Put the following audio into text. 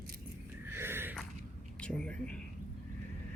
చూడండి.